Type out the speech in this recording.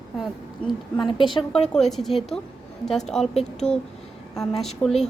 মানে প্রেশার কুকারে করেছি যেহেতু, জাস্ট অল্প একটু ম্যাশ করলেই।